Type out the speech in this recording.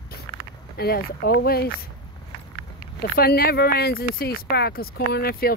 And as always, the fun never ends in Seasparkle's Corner. Feel